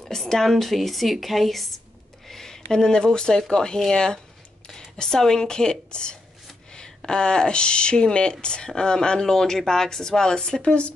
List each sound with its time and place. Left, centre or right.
0.1 s speech: centre
4.6 s a sound: centre
5.2 s a woman's voice: centre